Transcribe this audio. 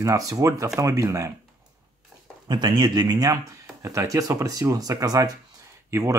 12 вольт, автомобильная. Это не для меня, это отец попросил заказать. Его.